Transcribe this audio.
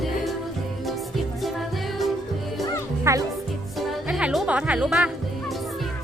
ถ่ายรูปไม่ถ่ายรูปเหรอถ่ายรูปป่ะ